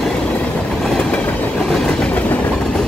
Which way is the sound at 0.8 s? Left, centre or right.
Centre.